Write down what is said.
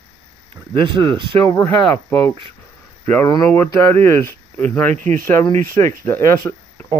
This is a silver half, folks. If y'all don't know what that is, in 1976, the SR.